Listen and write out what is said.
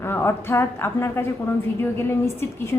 অর্থাৎ আপনার কাছে কোনো ভিডিও গেলে নিশ্চিত কিছু।